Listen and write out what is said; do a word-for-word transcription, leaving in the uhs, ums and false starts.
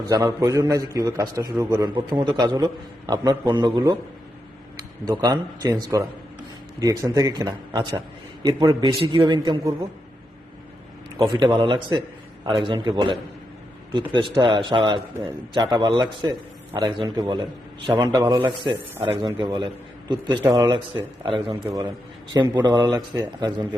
জানার প্রয়োজন নাই যে কীভাবে কাজটা শুরু করবেন। প্রথমত কাজ হলো আপনার পণ্যগুলো দোকান চেঞ্জ করা, ডিএক্সএন থেকে কেনা। আচ্ছা, এরপরে বেশি কীভাবে ইনকাম করব? কফিটা ভালো লাগছে, আরেকজনকে বলেন। টুথপেস্টটা, চাটা ভালো লাগছে, আরেকজনকে বলেন। সাবানটা ভালো লাগছে, আরেকজনকে বলেন। টুথপেস্টটা ভালো লাগছে, আরেকজনকে বলেন। শ্যাম্পুটা ভালো লাগছে, আরেকজনকে।